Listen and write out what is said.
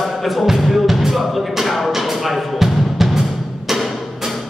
Let's only build you up like a tower called Eiffel.